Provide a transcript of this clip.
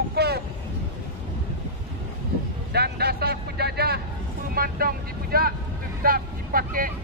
Huköm dan dasar peunjajah peue mantong jipeujak teutap jipakèk.